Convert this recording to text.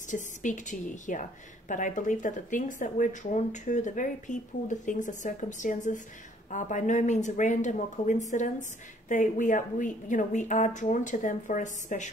To speak to you here. But I believe that the things that we're drawn to, the very people, the things, the circumstances, are by no means random or coincidence. We are drawn to them for a special